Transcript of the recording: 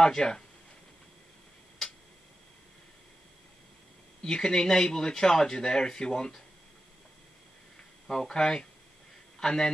You can enable the charger there if you want. Okay, and then